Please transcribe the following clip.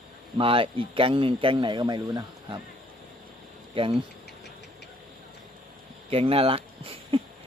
มาอีกแก๊งหนึ่งแก๊งไหนก็ไม่รู้นะครับ แก๊งน่ารัก